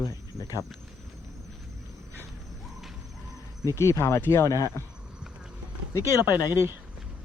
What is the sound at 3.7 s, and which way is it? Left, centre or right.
Speech, left.